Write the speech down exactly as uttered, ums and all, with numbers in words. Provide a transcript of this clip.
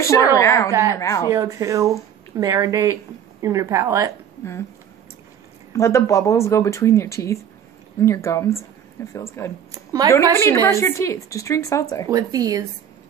Push it around in your mouth. C O two marinate in your palate. Mm. Let the bubbles go between your teeth and your gums. It feels good. My You don't even need to brush is, your teeth. Just drink seltzer. With these,